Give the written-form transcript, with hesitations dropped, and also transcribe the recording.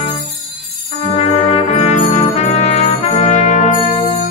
(no speech)